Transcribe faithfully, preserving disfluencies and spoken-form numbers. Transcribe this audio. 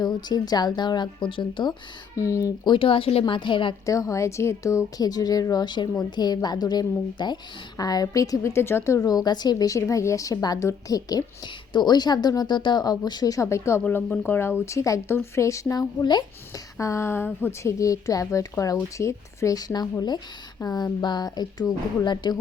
উচিত জাল দেওয়ার আগ পর্যন্ত। ওইটাও আসলে মাথায় রাখতে হয়, যেহেতু খেজুরের রসের মধ্যে বাদুড়ে মুখ দেয়, আর পৃথিবীতে যত রোগ আছে বেশিরভাগই আসে বাদুড় থেকে। তো ওই সাবধানতাটা অবশ্যই সবাইকে অবলম্বন করা উচিত। একদম ফ্রেশ না হলে হচ্ছে গিয়ে একটু অ্যাভয়েড করা উচিত, ফ্রেশ না হলে বা একটু ঘোলাটে।